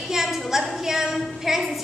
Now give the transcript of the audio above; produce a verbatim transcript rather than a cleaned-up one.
p m to eleven p m. Parents and